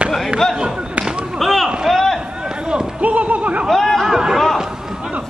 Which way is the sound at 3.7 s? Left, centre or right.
Centre.